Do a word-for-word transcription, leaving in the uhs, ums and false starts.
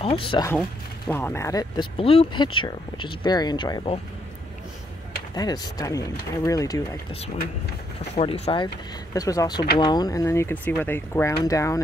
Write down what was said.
Also, while I'm at it, this blue picture, which is very enjoyable. That is stunning. I really do like this one for forty-five dollars. This was also blown, and then you can see where they ground down.